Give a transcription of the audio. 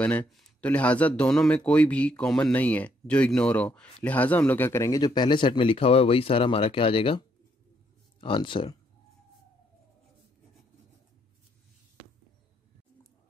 है, तो लिहाजा दोनों में कोई भी कॉमन नहीं है जो इग्नोर हो। लिहाजा हम लोग क्या करेंगे, जो पहले सेट में लिखा हुआ है वही सारा हमारा क्या आ जाएगा आंसर।